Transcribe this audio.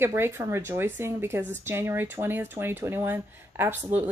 A break from rejoicing because it's January 20th, 2021. Absolutely.